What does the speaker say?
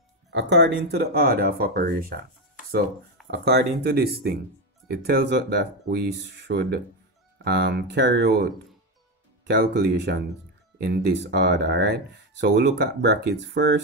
According to the order of operation, so according to this thing, it tells us that we should carry out calculations in this order, right? So we look at brackets first.